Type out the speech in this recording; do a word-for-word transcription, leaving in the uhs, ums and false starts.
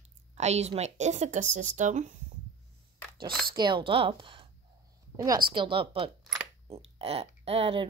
I used my Ithaca system, just scaled up. Maybe not scaled up, but added.